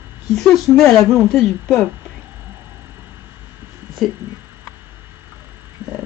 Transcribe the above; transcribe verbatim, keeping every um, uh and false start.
Qui se soumet à la volonté du peuple. C'est...